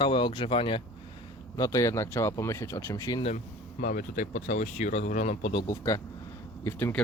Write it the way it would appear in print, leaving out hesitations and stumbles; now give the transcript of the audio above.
Całe ogrzewanie, no to jednak trzeba pomyśleć o czymś innym. Mamy tutaj po całości rozłożoną podłogówkę i w tym kierunku.